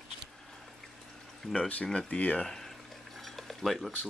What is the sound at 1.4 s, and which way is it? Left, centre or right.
Speech, centre.